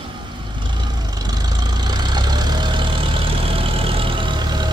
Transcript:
(no speech)